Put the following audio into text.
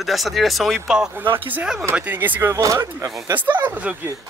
Dessa direção e ir pra quando ela quiser, mano. Não vai ter ninguém segurando o volante. Mas vamos testar, fazer o quê?